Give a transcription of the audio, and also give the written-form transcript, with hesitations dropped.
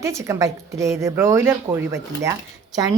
Chicken പറ്റില്ല, ഇത് broiler കോഴി പറ്റില്ല.